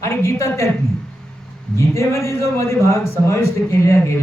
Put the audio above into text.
आणि गीता त्यातली. गीतेमध्ये जो मध्ये भाग समाविष्ट केला गेला.